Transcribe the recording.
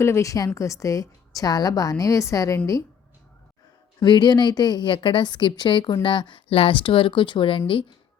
విషయానికి వస్తే చాలా బాగానే వేశారండి. వీడియోనైతే ఎక్కడా స్కిప్ చేయకుండా లాస్ట్ వరకు చూడండి.